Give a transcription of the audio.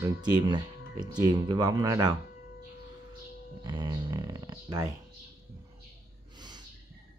Con chim này, cái chim cái bóng nó đâu? Đây.